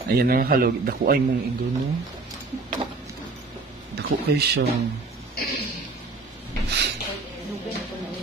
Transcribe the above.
Ayan na kalog, dako ay mong igo no. Dako kay siya.